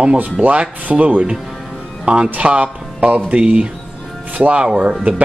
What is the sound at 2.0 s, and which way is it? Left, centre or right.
Speech, right.